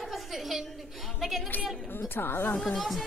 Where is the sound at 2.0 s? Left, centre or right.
Left.